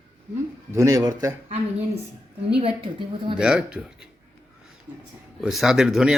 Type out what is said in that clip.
ধনিয়া ভর্তা। আমি নিয়ে নিছি, তুমি নিবা একটু, দিব তোমার। দাও একটু আর কি। আচ্ছা। ওই সাদের ধনিয়া।